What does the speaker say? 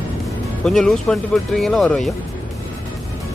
கொஞ்சம் லூஸ் பண்ணிட்டு போட்டுறீங்களா வரும் ஐயா.